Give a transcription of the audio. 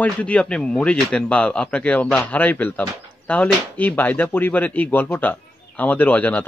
যদি আপনি মরে যেতেন বা আপনাকে আমরা হারাই ফেলতাম, তাহলে এই বাইদা পরিবারের এই গল্পটা আমাদের অজানা।